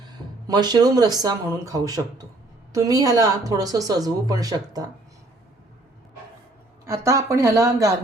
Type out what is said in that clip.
Mushroom रस्सा म्हणून खाऊ शकतो. तुम्ही ह्याला थोडंसं सजवू पण शकता. आता आपण ह्याला.